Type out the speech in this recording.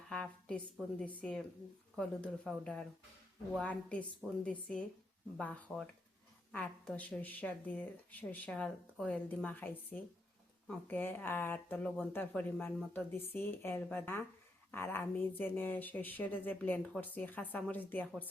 Half teaspoon দিছি হলুদের powder, 1 teaspoon দিছি বাখর, আর তো সরিষা দিয়ে সরিষা অয়েল দি মাখাইছি। ওকে, আর তো লবণ তার পরিমাণ মতো দিছি। এর বাদে আর আমি যেনে শস্যরে যে ব্লেন্ড করছি, কাঁচামরিচ দিয়া করছি।